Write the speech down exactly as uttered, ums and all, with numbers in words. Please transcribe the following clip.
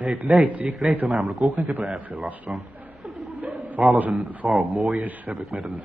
Lijdt. Ik lijd er namelijk ook en ik heb er erg veel last van. Vooral als een vrouw mooi is, heb ik met een